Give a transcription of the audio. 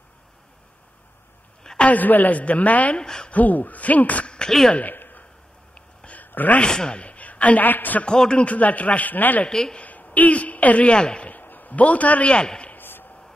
As well as the man who thinks clearly, rationally, and acts according to that rationality is a reality. Both are realities.